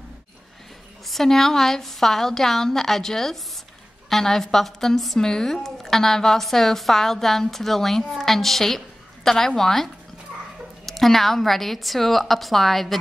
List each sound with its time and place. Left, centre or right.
1.0 s a woman's voice: centre
10.9 s a woman's voice: centre